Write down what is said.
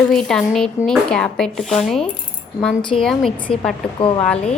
వీటన్నిటిని క్యాప్ పెట్టుకొని మంచిగా మిక్సీ పట్టుకోవాలి.